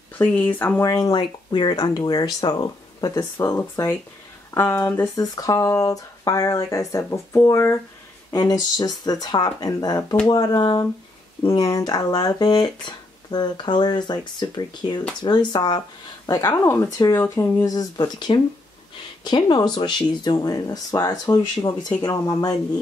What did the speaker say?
Please, I'm wearing like weird underwear, so, but this is what it looks like. This is called Phire, like I said before, and it's just the top and the bottom, and I love it. The color is like super cute. It's really soft. Like, I don't know what material Kim uses, but Kim knows what she's doing. That's why I told you she's gonna be taking all my money.